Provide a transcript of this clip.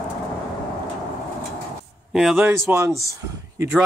Now these ones, you drain